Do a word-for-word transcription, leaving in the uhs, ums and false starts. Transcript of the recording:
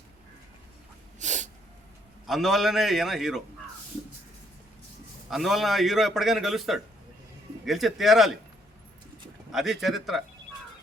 అందువల్లనే ఈయన హీరో. అందువలన హీరో ఎప్పటికైనా గెలుస్తాడు, గెలిచి తీరాలి. అది చరిత్ర.